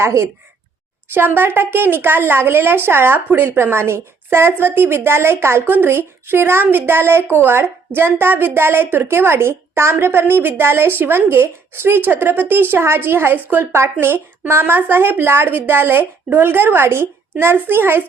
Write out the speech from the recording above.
आहेत. 100% निकाल लागलेल्या शाळा पुढीलप्रमाणे: सरस्वती विद्यालय कालकुंद्री, श्रीराम विद्यालय कोवाड, जनता विद्यालय तुर्केवाडी, ताम्रपर्णी विद्यालय शिवणगे, श्री छत्रपती शहाजी हायस्कूल पाटणे, मामासाहेब लाड विद्यालय ढोलगरवाडी, नरसिंह हायस्कूल.